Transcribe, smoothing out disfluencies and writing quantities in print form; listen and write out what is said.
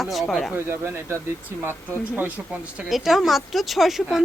অবাক হয়ে যাবেন, এটা দিচ্ছি মাত্র 650 টাকা। এটা মাত্র 650।